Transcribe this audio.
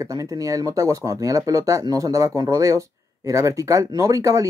Que también tenía el Motaguas cuando tenía la pelota, no se andaba con rodeos, era vertical, no brincaba.